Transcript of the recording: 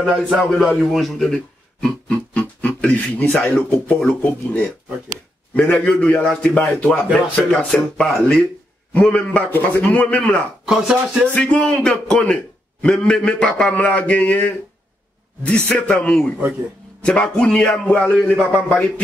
Sa ou gen dwa rive yon jou tande. Li vini, sa e loko paw, loko ginen. Men nèg yo di w y al achte bay 3 bèt fè kasèt pale. Mwen menm m pa kwè, paske mwen menm la. Si gon oungan k konnen, men papa m la genyen 17 an mouri. Se pa kounye a m pral rele papa m pa gen.